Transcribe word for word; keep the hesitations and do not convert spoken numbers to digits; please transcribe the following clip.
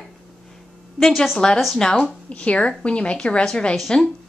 Then just let us know here when you make your reservation.